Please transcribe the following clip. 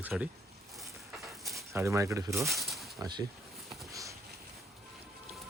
साडी. साडी माझ्याकडे फिरवा अशी.